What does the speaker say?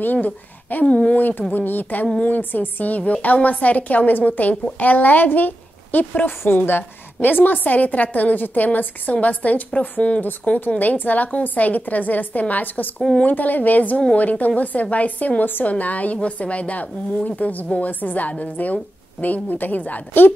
É muito bonita, é muito sensível. É uma série que ao mesmo tempo é leve e profunda. Mesmo a série tratando de temas que são bastante profundos, contundentes, ela consegue trazer as temáticas com muita leveza e humor. Então você vai se emocionar e você vai dar muitas boas risadas. Eu dei muita risada. E